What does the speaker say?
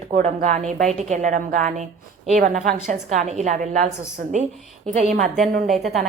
పెట్టుకోవడం కానీ, బయటికి వెళ్ళడం కానీ, ఏమన్నా ఫంక్షన్స్ కానీ ఇలా వెళ్ళాల్సి వస్తుంది. ఇక ఈ మధ్య నుండి అయితే తన.